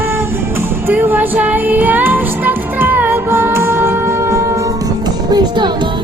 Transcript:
Ти вважаєш, так треба. Ми ж долоні.